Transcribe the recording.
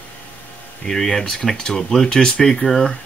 Either you have this connected to a Bluetooth speaker,